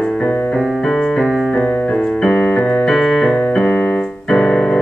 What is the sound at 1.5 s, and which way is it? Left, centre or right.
Keyboard, centre.